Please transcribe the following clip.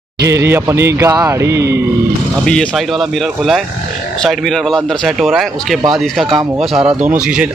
ये रही अपनी गाड़ी। अभी ये साइड वाला मिरर खुला है, साइड मिरर वाला अंदर सेट हो रहा है, उसके बाद इसका काम होगा सारा। दोनों शीशे।